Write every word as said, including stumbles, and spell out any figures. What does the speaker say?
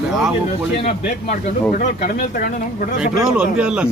ರಷ್ಯಾನ ಬೇಕ್ ಮಾಡ್ಕೊಂಡು ಪೆಟ್ರೋಲ್ ಕಡಿಮೆ ತಗೊಂಡು ನಮ್ಗೆ ಪೆಟ್ರೋಲ್ ಪೆಟ್ರೋಲ್ ಒಂದೇ ಅಲ್ಲ.